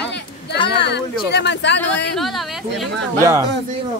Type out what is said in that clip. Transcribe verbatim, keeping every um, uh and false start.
Ya, chile manzano, eh. Ya.